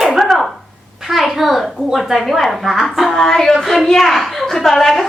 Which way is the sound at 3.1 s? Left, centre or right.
Centre.